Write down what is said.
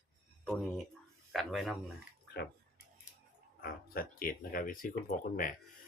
ตัวนี้กันไว้นำนะ ครับ ชัดเจนนะครับ เอฟซี คุณพ่อคุณแม่